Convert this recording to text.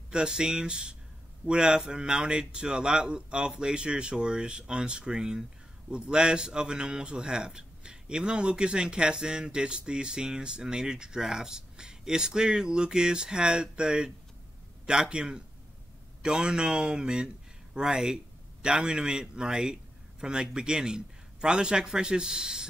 The scenes would have amounted to a lot of laser swords on screen with less of an emotional heft. Even though Lucas and Kasdan ditched these scenes in later drafts, it's clear Lucas had the denouement right from the beginning. Father sacrifices